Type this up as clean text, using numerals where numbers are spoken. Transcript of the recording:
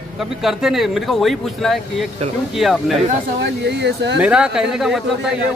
कभी करते नहीं। मेरे को वही पूछना है कि ये क्यों किया आपने? मेरा सवाल यही है सर। मेरा कहने का मतलब था ये।